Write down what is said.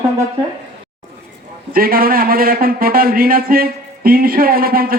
যাচ্ছে, যে কারণে আমাদের এখন টোটাল ঋণ আছে 349।